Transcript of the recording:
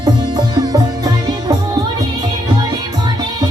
তারে ধরি ধরি মনে।